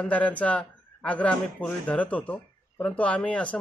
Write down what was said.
बंधाऱ्यांचा आग्रह आम्ही पूर्वी धरत होतो, परंतु आम्ही असं.